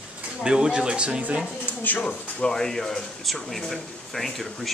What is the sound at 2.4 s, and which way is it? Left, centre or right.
Speech, centre.